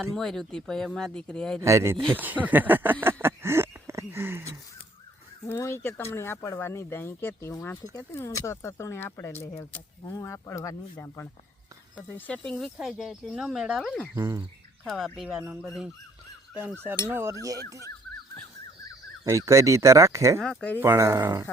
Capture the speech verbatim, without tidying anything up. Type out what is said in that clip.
મોર્યું તી પછી મા દીકરી હારી. હારી થઈ. હું ઈ કે તમને આપડવા નહીં દે, ઈ કેતી, હું આથી કેતી ને હું તો તો તુણી આપડે લે હેવતા, હું આપડવા નહીં દે, પણ પછી સેટિંગ વિખાઈ જાય એટલે ન મેળ આવે ને. હમ ખાવા પીવાનું ને બધું ટાઈમસર ન રીએ એટલે. એ કરી તો રાખે. હા, કરી. પણ.